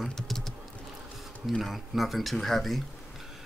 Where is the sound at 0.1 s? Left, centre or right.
Centre.